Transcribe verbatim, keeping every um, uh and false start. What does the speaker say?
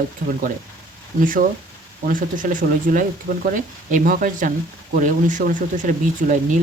উৎক্ষেপণ করে। উনিশশো উনসত্তর সালে ষোলোই জুলাই উৎক্ষেপণ করে। এই মহাকাশযান করে উনিশশো উনসত্তর সালে বিশ জুলাই নীল।